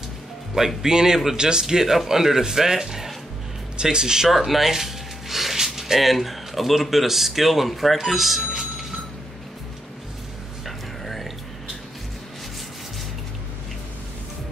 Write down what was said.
Like being able to just get up under the fat takes a sharp knife and a little bit of skill and practice. All right.